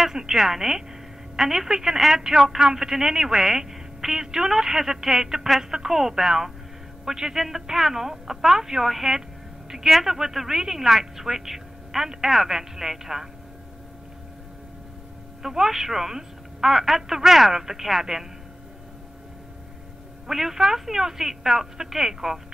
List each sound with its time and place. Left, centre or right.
0.1 s a woman's voice: centre
15.4 s speech: centre
20.2 s speech: centre